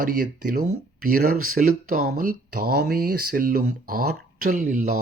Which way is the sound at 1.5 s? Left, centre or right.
Right.